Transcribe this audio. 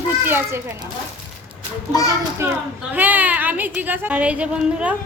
ধুতি আছে এখানে, দুটো ধুতি। হ্যাঁ, আমি জিজ্ঞাসা। আর এই যে বন্ধুরা।